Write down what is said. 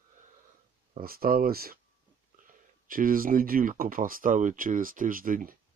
Осталось через недільку поставить, через тиждень.